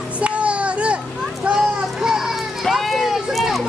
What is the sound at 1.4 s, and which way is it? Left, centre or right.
Children playing, centre.